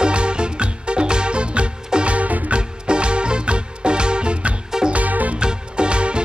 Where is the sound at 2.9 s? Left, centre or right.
Right.